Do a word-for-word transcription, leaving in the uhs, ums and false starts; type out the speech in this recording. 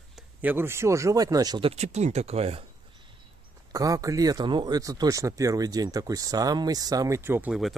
Я говорю, все, оживать начал, так теплынь такая. Как лето, ну это точно первый день такой самый-самый теплый в этом.